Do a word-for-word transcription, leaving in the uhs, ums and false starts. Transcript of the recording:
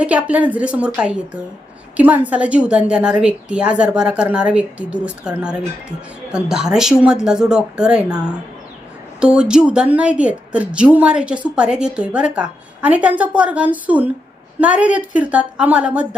की आपल्या नजरेसमोर काय येतं की माणसाला जीवदान देणारा व्यक्ती, आजारबारा करणारा व्यक्ती, दुरुस्त करणारा व्यक्ती. पण धाराशिवमधला जो डॉक्टर आहे ना, तो जीवदान नाही देत, तर जीव मारायच्या सुपाऱ्या देतोय बरं का. आणि त्यांचा पोरगान सून नारे देत फिरतात, आम्हाला मतदान.